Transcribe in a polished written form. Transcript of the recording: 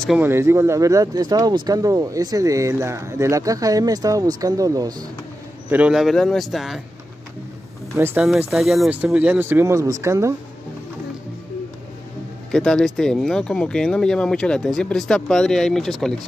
Como les digo, la verdad estaba buscando ese de la caja M, estaba buscando los, pero la verdad no está. No está, no está, ya lo estuvimos buscando. ¿Qué tal este? No, como que no me llama mucho la atención, pero está padre, hay muchos coleccionistas.